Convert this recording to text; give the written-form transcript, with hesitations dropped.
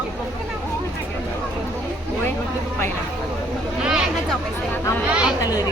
โอ้ยมันขึ้นไปนะ แม่เขาจะไปใส่ เอาแต่เลย